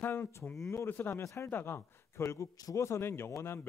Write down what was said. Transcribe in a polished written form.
종노릇을 하며 살다가 결국 죽어서는 영원한